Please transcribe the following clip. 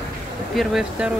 Первое и второе.